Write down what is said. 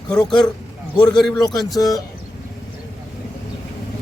खरोखर गोरगरीब लोकांचं.